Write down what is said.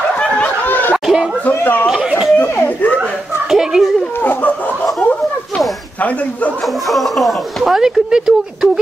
무섭다. 개기. 장작이 무섭다, 무서워. 아니 근데 독이.